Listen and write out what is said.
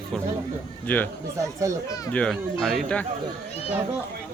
জি। বিশাল 4 লক্ষ। জি, আর এটা? এটা হলো।